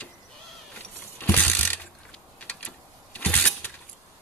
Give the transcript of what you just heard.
(no speech)